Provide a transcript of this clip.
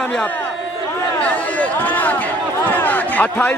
कामयाब। 28।